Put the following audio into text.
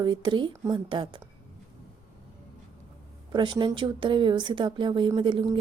कवयित्री म्हणतात. प्रश्नांची उत्तरे व्यवस्थित आपल्या वहीमध्ये लिहून.